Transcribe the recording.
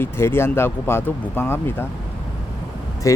대리한다고 봐도 무방합니다.